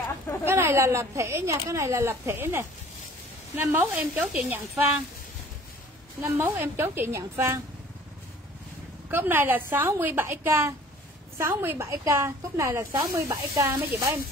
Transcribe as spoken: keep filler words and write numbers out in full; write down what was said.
Cái này là lập thể nha, cái này là lập thể nè. năm mốt em chốt chị Nhận Phan. năm mốt em chốt chị Nhận Phan. Cúc này là sáu mươi bảy k. sáu mươi bảy k, cúc này là sáu mươi bảy k mấy chị báo em.